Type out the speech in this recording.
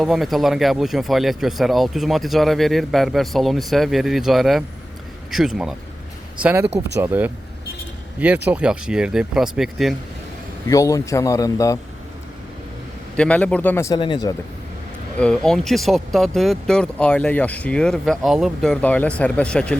Əlvan metalların qəbulu kimi fəaliyyət göstərir, 600 manat icarə verir. Bərbər salonu isə verir icarə 200 manat. Sənədi kupçadır. Yer çox yaxşı yerdir. Prospektin, yolun kənarında. Deməli, burada məsələ necədir? 12 sotdadır, 4 ailə yaşayır və alıb 4 ailə sərbəst şəkildə.